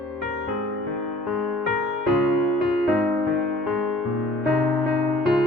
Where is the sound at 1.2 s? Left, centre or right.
Centre.